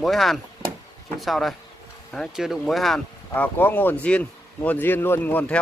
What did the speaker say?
Mối hàn phía sau đây. Đấy, chưa đụng mối hàn. Có nguồn zin luôn, nguồn theo.